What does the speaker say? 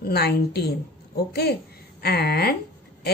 19. Okay, and